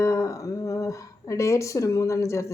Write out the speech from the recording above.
Dates ഒരു 3 എണ്ണം ചേർത്ത്.